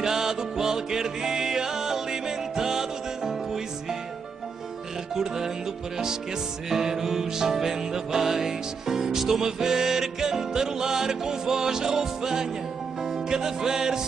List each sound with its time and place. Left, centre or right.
0.0 s music: centre
5.1 s music: centre
6.7 s music: centre